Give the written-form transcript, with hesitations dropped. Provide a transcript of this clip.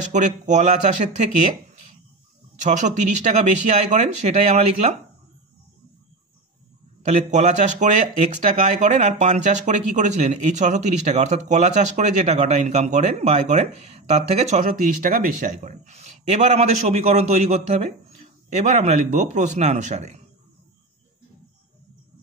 করে কলা চাষের থেকে 630 টাকা বেশি আয় করেন, সেটাই আমরা লিখলাম। তাহলে কলা চাষ করে এক্স টাকা আয় করেন আর পান চাষ করে কি করেছিলেন এই 630 টাকা, অর্থাৎ কলা চাষ করে যে টাকাটা ইনকাম করেন বা আয় করেন তার থেকে 630 টাকা বেশি আয় করেন। এবার আমাদের সমীকরণ তৈরি করতে হবে। এবার আমরা লিখব প্রশ্নানুসারে।